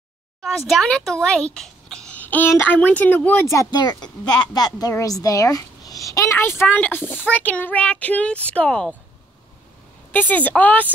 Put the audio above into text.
I was down at the lake, and I went in the woods that there is there, and I found a frickin' raccoon skull. This is awesome.